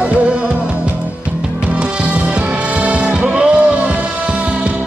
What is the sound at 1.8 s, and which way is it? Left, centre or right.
Music, right.